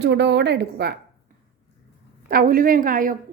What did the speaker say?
ചൂടോടെ എടുക്കുക. ഉലുവയും കായോ.